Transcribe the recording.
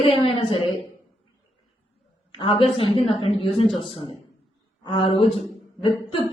ఏదేమైనా సరే ఆగస్ట్ 19 నా ఫ్రెండ్ యూఎస్ నుంచి వస్తుంది. ఆ రోజు విత్.